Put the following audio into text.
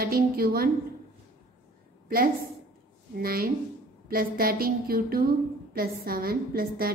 13Q1 plus 9 plus 13Q2 plus 7 plus.